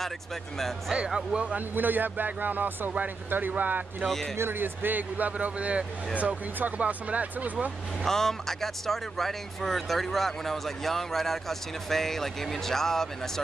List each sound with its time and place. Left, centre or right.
0.9 s speech: centre
1.8 s speech: right
4.4 s speech: right
8.0 s speech: centre